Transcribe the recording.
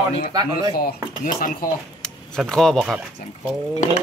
เนื้อคอ เนื้อสันคอ สันคอบ่ครับ สันคอ โอ้